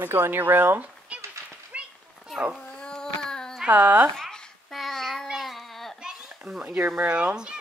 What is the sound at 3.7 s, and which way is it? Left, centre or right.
Speech, right.